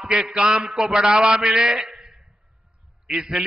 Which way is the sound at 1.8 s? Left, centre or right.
Centre.